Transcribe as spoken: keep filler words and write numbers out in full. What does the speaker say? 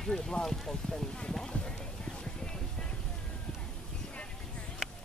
He had long since been the mother, but.